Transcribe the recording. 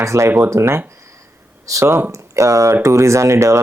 Cancel అయిపోతున్నాయి. So టూరిజాన్ని develop.